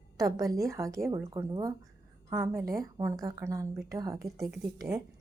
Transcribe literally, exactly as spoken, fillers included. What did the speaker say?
ಟಬ್ಬಲ್ಲಿ ಹಾಗೆ ಉಳ್ಕೊಂಡ್ವು. ಆಮೇಲೆ ಒಣಗಾಕೋಣ ಅಂದ್ಬಿಟ್ಟು ಹಾಗೆ ತೆಗೆದಿಟ್ಟೆ.